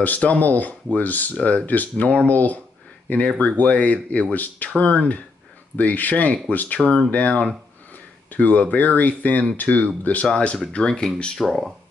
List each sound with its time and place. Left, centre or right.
0.0 s speech: left; by 11.7 s centre